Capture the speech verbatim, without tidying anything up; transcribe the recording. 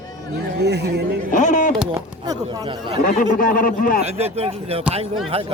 রকিব থেকে আবারও জিয়া।